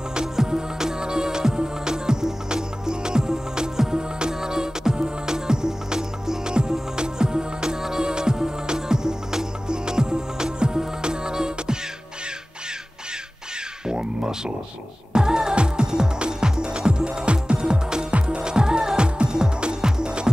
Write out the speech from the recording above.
More muscle.